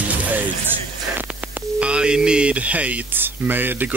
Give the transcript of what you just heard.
I Need Hate med.